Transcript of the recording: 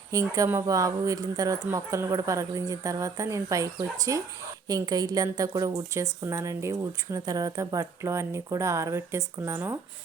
ఇంకా మా బాబు వెళ్ళిన తర్వాత మొక్కలను కూడా పలకరించిన తర్వాత నేను పైకి వచ్చి ఇంకా ఇల్లంతా కూడా ఊడ్చేసుకున్నానండి. ఊడ్చుకున్న తర్వాత బట్టలు అన్నీ కూడా ఆరబెట్టేసుకున్నాను.